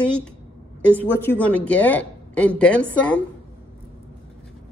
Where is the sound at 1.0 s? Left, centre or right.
Centre.